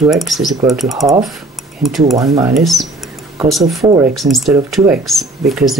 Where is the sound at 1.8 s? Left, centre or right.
Centre.